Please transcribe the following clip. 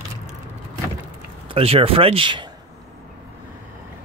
There's your fridge.